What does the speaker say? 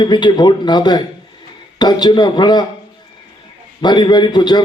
বিজেপিকে ভোট না দেয়, তার জন্য আপনারা বাড়ি বাড়ি প্রচার।